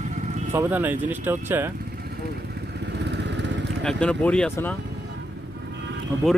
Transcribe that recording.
সবেদা না, এই জিনিসটা হচ্ছে এক ধরনের বড়ি আছে না, বড়ি।